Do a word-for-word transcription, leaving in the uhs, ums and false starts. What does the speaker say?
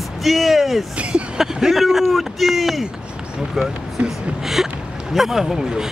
Здесь! Люди! Ну-ка, сейчас. Не могу я.